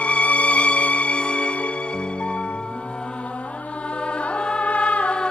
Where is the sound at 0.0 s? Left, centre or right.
Left.